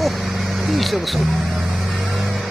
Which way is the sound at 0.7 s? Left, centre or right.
Centre.